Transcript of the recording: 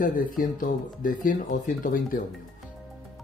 De 100 o 120 ohmios.